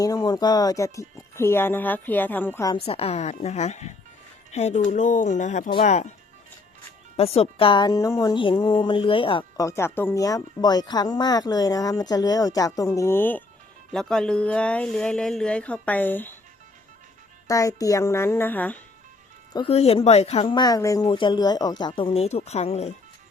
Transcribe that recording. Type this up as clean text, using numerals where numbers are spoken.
น้องมนก็จะเคลียร์นะคะ เคลียร์ทำความสะอาดนะคะ ให้ดูโล่งนะคะ เพราะว่า ประสบการณ์น้องมนเห็นงูมันเลื้อยออกจากตรงนี้บ่อยครั้งมากเลยนะคะ มันจะเลื้อยออกจากตรงนี้ แล้วก็เลื้อยเลื้อยเลื้อยเลื้อยเข้าไป ใต้เตียงนั้นนะคะ ก็คือเห็นบ่อยครั้งมากเลยงูจะเลื้อยออกจากตรงนี้ทุกครั้งเลย